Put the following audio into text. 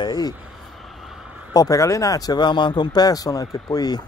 Un po' per allenarci, avevamo anche un personal che poi